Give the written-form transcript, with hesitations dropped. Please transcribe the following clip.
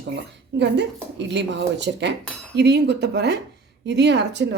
இங்கே வந்து இட்லி மாவு வச்சுருக்கேன். இதையும் குத்த போகிறேன், இதையும் அரைச்சின்னு.